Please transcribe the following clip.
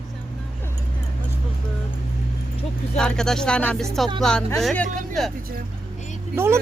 Çok güzel. Arkadaşlarla biz toplandık. Yakındı. Dolu.